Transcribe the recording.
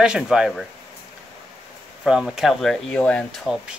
Suspension driver from Kevler EON 12P.